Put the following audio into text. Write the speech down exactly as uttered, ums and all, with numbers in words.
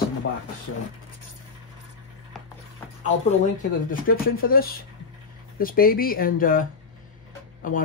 In the box. So I'll put a link to the description for this, this baby, and uh, I want.